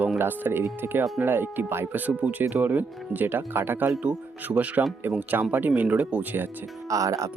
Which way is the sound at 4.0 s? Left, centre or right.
Right.